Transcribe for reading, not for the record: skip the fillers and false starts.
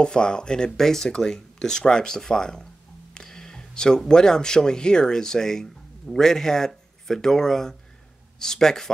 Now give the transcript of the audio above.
File, and it basically describes the file. So what I'm showing here is a Red Hat Fedora spec.